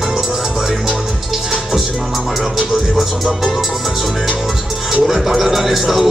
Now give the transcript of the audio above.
Vari modi. Fossi mamma caputo, ti faccio un tabuto come menzu minutu. U rap a Catania sta.